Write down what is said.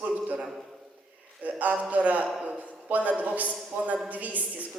Скульптора, автора понад 200.